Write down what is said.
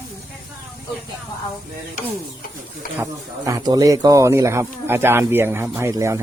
ครับตัวเลขก็นี่แหละครับ อาจารย์เวียงนะครับ ให้แล้ว